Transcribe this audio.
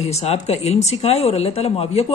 हिसाब का इल्म सिखाए और अल्लाह ताला मुआविया को।